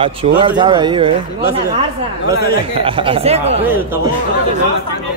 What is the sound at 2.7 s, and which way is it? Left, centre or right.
Speech, centre.